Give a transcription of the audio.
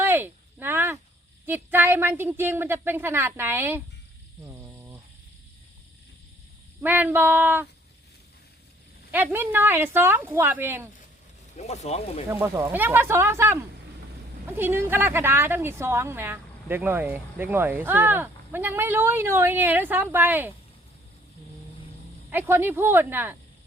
ยนะ จิตใจมันจริง ๆ มันจะเป็นขนาดไหน อ๋อ แมนบอแอดมินน้อยนะ2 ขวบเอง ยังบ่สองบ่แม่น ยังบ่สอง มันยังมาสองซ้ำวันที่ 1 กรกฎาคมตั้งที่2แหม เด็กหน่อย เด็กหน่อย เอ ซื้อ อ มันยังไม่รู้อีหน่อยเนี่ยด้วยซ้ำไป ไอคนที่พูดน่ะ